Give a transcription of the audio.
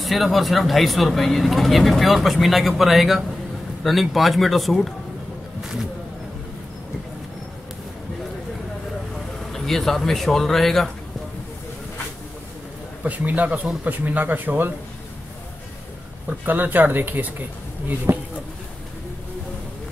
सिर्फ और सिर्फ 250 रुपये। ये देखिए, ये भी प्योर पश्मीना के ऊपर रहेगा, running 5 metre suit. ये साथ में शॉल रहेगा, पश्मीना का सूट, पश्मीना का शॉल। और कलर चार्ट देखिए इसके, ये देखिए।